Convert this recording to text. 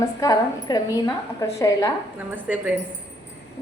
నమస్కారం. ఇక్కడ మీనా, అక్కడ శైల. నమస్తే ఫ్రెండ్స్.